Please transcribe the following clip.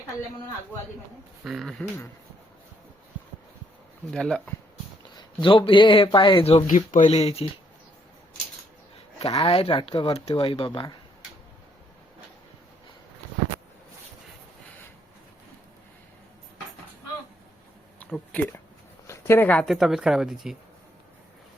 खाल्ले म्हणून हागू आली म्हणे. झालं. झोप ये, हे पाय, झोप घीप पहिले याची. काय नाटकं करते बाई बाबा. ओके, ते नाही का, ते तब्येत खराब आहे तिची.